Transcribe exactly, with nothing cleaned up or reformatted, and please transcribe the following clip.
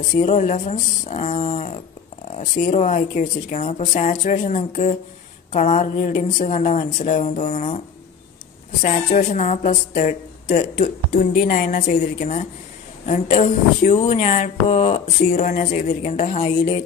Zero അല്ല friends, zero ആക്കി വെച്ചിരിക്കുകയാണ്. അപ്പോൾ സാച്ചുറേഷൻ നിങ്ങൾക്ക് കളർ ഗ്രേഡിയൻസ് കണ്ടാൽ മനസ്സിലാകുമെന്ന് തോന്നണം. അപ്പോൾ സാച്ചുറേഷൻ നമ്മൾ പ്ലസ് ട്വൻറ്റി നയനാണ് ചെയ്തിരിക്കുന്നത്. എന്നിട്ട് ഹ്യൂ ഞാനിപ്പോൾ സീറോ തന്നെയാണ് ചെയ്തിരിക്കുന്നത്. ഹൈലൈറ്റ്.